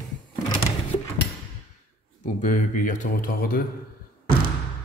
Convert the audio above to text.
Bu böyük bir yataq otağıdır.